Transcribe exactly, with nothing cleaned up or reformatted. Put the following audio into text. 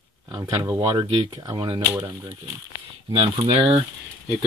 I'm kind of a water geek. I want to know what I'm drinking. And then from there, it